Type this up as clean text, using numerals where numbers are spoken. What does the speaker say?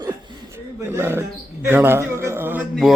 ઘણા.